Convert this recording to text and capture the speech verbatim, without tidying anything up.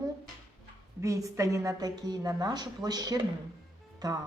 Відстані на такій, на нашу площину. Так.